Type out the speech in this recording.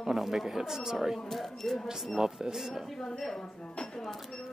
Oh no, Mega Hits, sorry. Just love this.